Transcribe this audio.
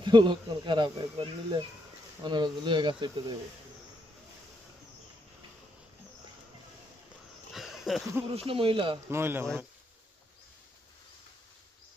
লক্ষণ খারাপ, একবার নিলে মনে হয় লইয়া গাছে উঠে যাবো। পুরুষ না মহিলা? মহিলা।